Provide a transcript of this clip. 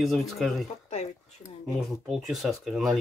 Скажи. Подтаивать начинаем. Можно полчаса, скажи, налить.